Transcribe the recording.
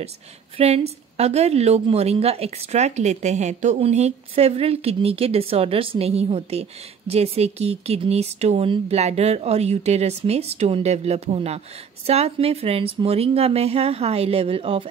Friends, अगर लोग moringa extract लेते हैं तो उन्हें सेवरल किडनी के डिसऑर्डर्स नहीं होते, जैसे कि kidney stone, bladder और यूटेरस में स्टोन डेवलप होना। साथ में फ्रेंड्स, मोरिंगा में है high level of